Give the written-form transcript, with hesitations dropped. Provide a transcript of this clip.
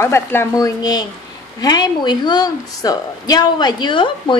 Bịch là 10.000. Hai mùi hương sữa dâu và dứa.